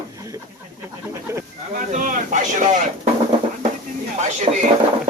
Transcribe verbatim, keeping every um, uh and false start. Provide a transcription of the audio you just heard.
पाचशे दोन, पाचशे तीन.